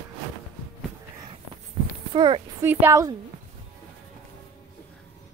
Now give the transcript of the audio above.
For 3,000.